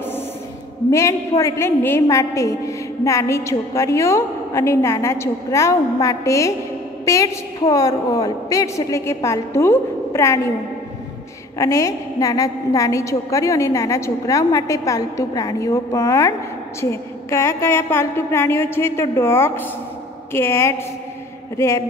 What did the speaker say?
મેન્ટ four એટલે ને માટે, નાની છોકરીઓ અને નાના છોકરાઓ માટે. Pets four all, pets એટલે કે પાલતુ પ્રાણીઓ, અને નાની છોકરીઓ અને નાના છોકરાઓ માટે પાલતુ પ્રાણીઓ પણ છે. કયા કયા પાલતુ પ્રાણીઓ છે? તો ડોગ્સ, કેટ્સ, રેબિટ.